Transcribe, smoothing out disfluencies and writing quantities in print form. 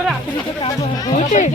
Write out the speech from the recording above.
रात्रि तो का बहुत।